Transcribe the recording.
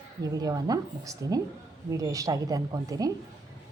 ಈ ವಿಡಿಯೋವನ್ನು ಮುಗಿಸ್ತೀನಿ. ವಿಡಿಯೋ ಇಷ್ಟ ಆಗಿದೆ ಅಂದ್ಕೊತೀನಿ.